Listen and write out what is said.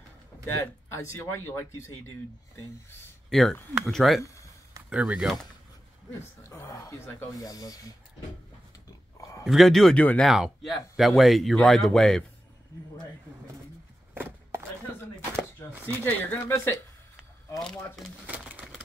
Dad, I see why you like these Hey Dude things. Here, let's try it. There we go. He's like, oh yeah, I love me. If you're going to do it, do it now. Yeah. That way you ride the wave. You ride the wave. That doesn't exist, Justin. CJ, you're going to miss it. Oh, I'm watching.